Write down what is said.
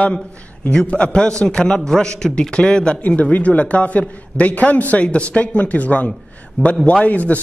A person cannot rush to declare that individual a kafir. They can say the statement is wrong, but why is the